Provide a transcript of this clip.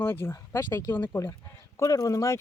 Молоді. Бачите, який вони колір. Колір вони мають.